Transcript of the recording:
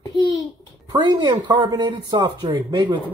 Pink. Premium carbonated soft drink made with